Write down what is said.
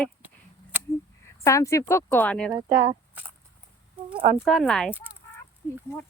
30ก็ก่อนเนี่ยละจ้า อ่อนซ่อนหลาย หมด